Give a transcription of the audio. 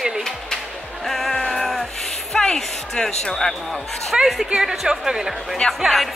Jullie? Vijfde zo uit mijn hoofd. Vijfde keer dat je al vrijwilliger bent. Ja.